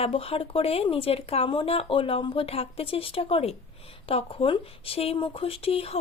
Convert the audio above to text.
ব্যবহার করে নিজের কামনা ও লম্ভ ঢাকতে চেষ্টা করে, তখন সেই মুখোশটিই।